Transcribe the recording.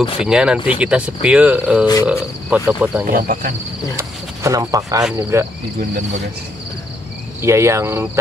Buktinya nanti kita spill foto-fotonya. Penampakan. Penampakan juga. Igun dan Bagas. Ya, yang.